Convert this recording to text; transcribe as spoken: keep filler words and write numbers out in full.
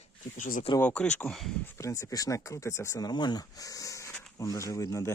Тільки що закривав кришку, в принципі, шнек крутиться, все нормально. Вон даже видно, де.